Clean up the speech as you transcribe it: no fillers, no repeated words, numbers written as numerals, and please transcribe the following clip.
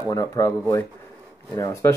one up probably. You know, especially.